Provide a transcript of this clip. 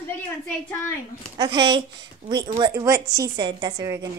Video and save time. Okay, what she said, that's what we're gonna